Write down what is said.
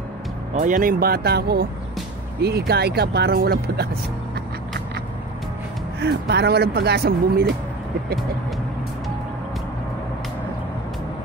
Oh, yan na yung bata ko. Iika-ika parang walang pag-asa. Parang walang pag-asang bumili.